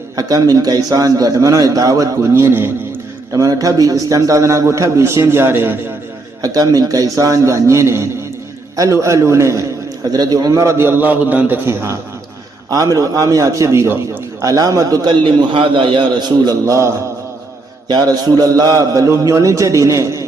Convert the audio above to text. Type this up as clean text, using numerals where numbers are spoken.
ဟကမ်ဘင်ကိုင်ဆန်ကတမန်တော်ရဲ့ဒါဝတ်ကိုညင်းတယ်။တမန်တော်ထပ်ပြီးအစ္စလာမ်သာသနာကိုထပ်ပြီးရှင်းပြတယ်။ဟကမ်ဘင်ကိုင်ဆန်ကညင်းတယ်။အဲ့လိုအဲ့လိုနဲ့ဟဇရတ်ဥမာရဒီအလ္လာဟူတန်တခင်ဟာအာမလို့အာမရဖြစ်ပြီးတော့အလာမတုကလီမူဟာဒါယာရဆူလလာဟ်ယာရဆူလလာဟ်ဘလို့မျှော်လင့်ချက်တွေနဲ့။